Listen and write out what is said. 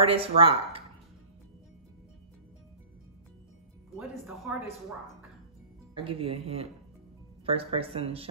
Hardest rock. What is the hardest rock? I'll give you a hint. First person.